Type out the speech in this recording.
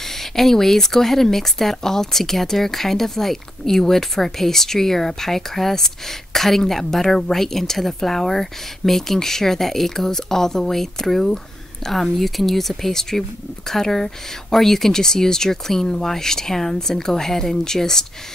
Anyways, go ahead and mix that all together, kind of like you would for a pastry or a pie crust, cutting that butter right into the flour, making sure that it goes all the way through. You can use a pastry cutter, or you can just use your clean washed hands and go ahead and just